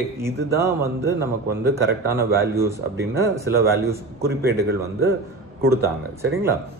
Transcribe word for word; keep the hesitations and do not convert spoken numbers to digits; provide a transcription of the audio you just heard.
இதுதான் வந்து நமக்கு வந்து கரெக்டான வேல்யூஸ் அப்படின்னு சில வேல்யூஸ் குறிப்பேடுகள் வந்து கொடுத்தாங்க, சரிங்களா?